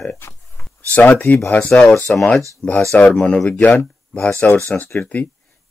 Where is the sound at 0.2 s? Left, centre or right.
Left.